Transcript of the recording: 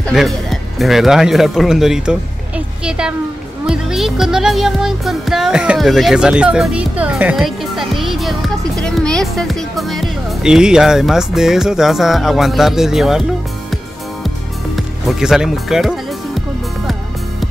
¿De verdad vas a llorar por un Dorito? Es que está muy rico, no lo habíamos encontrado. Desde que saliste. Favorito, desde que salí, llevo casi 3 meses sin comerlo. Y además de eso, ¿te vas a aguantar de llevarlo? Porque sale muy caro. Sale 5 lucas.